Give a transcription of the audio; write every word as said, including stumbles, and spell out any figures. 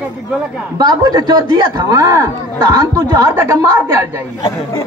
बाबू जो चोर दिया था वहाँ तो हम तू जहर दे के मार दिया जाई।